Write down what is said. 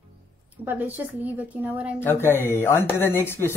But let's just leave it, you know what I mean? Okay, on to the next question.